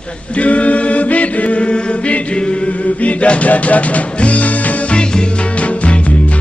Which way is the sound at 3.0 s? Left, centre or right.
Left.